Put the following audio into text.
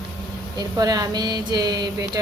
এরপরে আমি যে বেটার।